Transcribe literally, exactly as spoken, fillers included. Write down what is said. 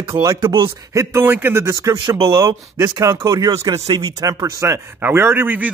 Collectibles. Hit the link in the description below. Discount code HERO is going to save you ten percent. Now, we already reviewed